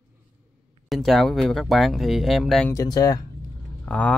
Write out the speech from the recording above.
Xin chào quý vị và các bạn, thì em đang trên xe.